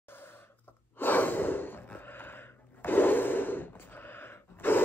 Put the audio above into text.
(no speech)